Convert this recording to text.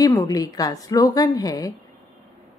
मुरली का स्लोगन है।